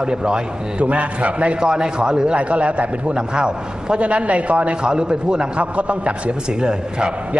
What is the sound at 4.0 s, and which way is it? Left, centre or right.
Speech, right.